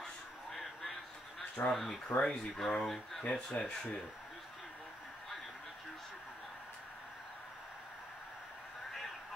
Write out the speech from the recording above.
It's driving me crazy, bro. Catch that shit.